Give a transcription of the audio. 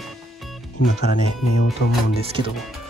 今からね、寝ようと思うんですけど。